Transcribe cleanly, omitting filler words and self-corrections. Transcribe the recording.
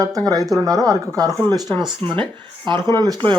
వ్యాప్తంగా రైతులు ఉన్నారో వారికి ఒక అర్హుల లిస్ట్ అని వస్తుందని, అర్హుల లిస్టులో.